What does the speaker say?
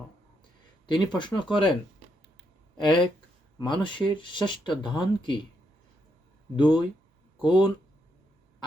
তিনি প্রশ্ন করেন, ১. মানুষের শ্রেষ্ঠ ধন কি? ২. কোন